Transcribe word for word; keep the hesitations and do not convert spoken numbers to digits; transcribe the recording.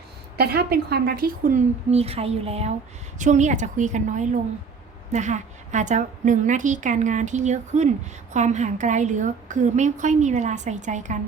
แต่ถ้าเป็นความรักที่คุณมีใครอยู่แล้ว ช่วงนี้อาจจะคุยกันน้อยลง นะคะ อาจจะหนึ่งหน้าที่การงานที่เยอะขึ้น ความห่างไกลหรือคือไม่ค่อยมีเวลาใส่ใจกัน